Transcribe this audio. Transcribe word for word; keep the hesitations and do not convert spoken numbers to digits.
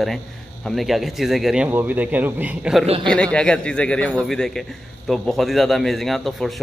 करें, हमने क्या क्या चीज़ें करी हैं वो भी देखें रूपी, और रूपी ने क्या क्या चीज़ें करी हैं वो भी देखें, तो बहुत ही ज़्यादा अमेजिंग है। तो फॉर।